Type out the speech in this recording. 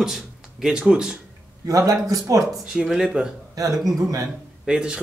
Goed. Geht's goed. You have lekker gesport. Zie je mijn lippen? Ja, looking good, man. Weet je, het is.